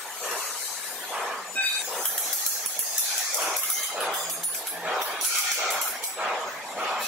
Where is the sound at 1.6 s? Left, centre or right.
Left.